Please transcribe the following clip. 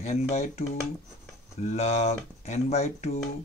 N by 2 log n by 2.